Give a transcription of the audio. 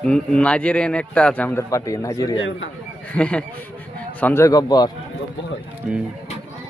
Nigerian একটা আছে আমাদের পার্টি, নাইজেরিয়ান সঞ্জয় গব্বর। হুম।